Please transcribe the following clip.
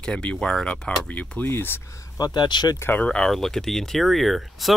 Can be wired up however you please. But that should cover our look at the interior. So